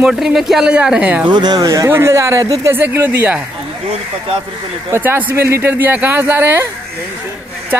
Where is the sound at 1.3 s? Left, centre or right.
Right.